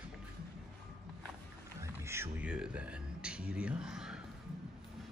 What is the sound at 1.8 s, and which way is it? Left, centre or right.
Music, centre.